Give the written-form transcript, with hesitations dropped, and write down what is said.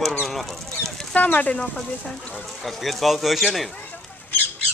બરોબર ન. શા માટે નોખા બેસાડે? ભેદભાવ તો હશે ને.